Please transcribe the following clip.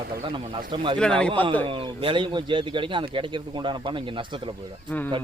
தான் நம்ம நஷ்டமாக இல்லை, நீங்கள் விலையும் கொஞ்சம் சேர்த்து கிடைக்கும். அந்த கிடைக்கிறதுக்கு உண்டான பணம் இங்கே நஷ்டத்தில் போயிடும்.